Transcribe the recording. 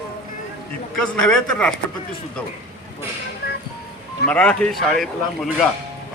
इतकंच नव्हे तर राष्ट्रपती सुद्धा होतो. मराठी शाळेतला मुलगा.